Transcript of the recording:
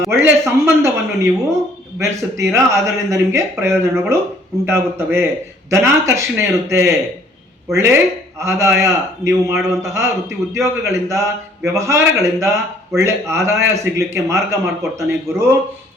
ಒಳ್ಳೆ ಸಂಬಂಧವನ್ನು ನೀವು ಬೆಳೆಸುತ್ತೀರಾ. ಅದರಿಂದ ನಿಮಗೆ ಪ್ರಯೋಜನಗಳು ಉಂಟಾಗುತ್ತವೆ. ಧನಾಕರ್ಷಣೆ ಇರುತ್ತೆ. ಒಳ್ಳೆ ಆದಾಯ, ನೀವು ಮಾಡುವಂತಹ ವೃತ್ತಿ ಉದ್ಯೋಗಗಳಿಂದ, ವ್ಯವಹಾರಗಳಿಂದ ಒಳ್ಳೆ ಆದಾಯ ಸಿಗಲಿಕ್ಕೆ ಮಾರ್ಗ ಮಾಡಿಕೊಡ್ತಾನೆ ಗುರು.